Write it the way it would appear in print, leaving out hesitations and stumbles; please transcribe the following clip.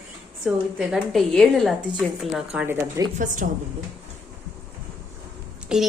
So ಇತ್ತೆ ಗಂಟೆ 7 ಅತಿಜಿ ಅಂಕಲ್ನ ಕಾಣಿದ breakfast ಆಗುಂಡು. ಇನಿ.